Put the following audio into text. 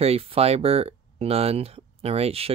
Fiber, none. All right,